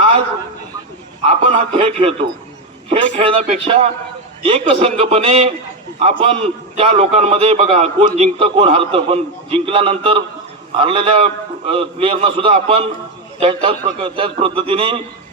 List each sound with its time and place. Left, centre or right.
1.3 s a man's voice: right